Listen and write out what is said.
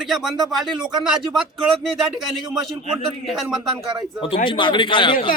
बंद पाडली. लोकांना अजिबात कळत नाही त्या ठिकाणी की मशीन कोणत्या ठिकाणी मतदान करायचं. मग तुमची मागणी काय आहे आता?